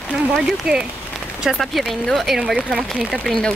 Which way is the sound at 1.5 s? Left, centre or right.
Centre.